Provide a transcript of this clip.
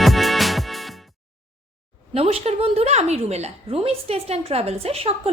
নমস্কার বন্ধুরা, আমি রুমেলা, রুমিস টেস্ট অ্যান্ড ট্রাভেলসের সকল।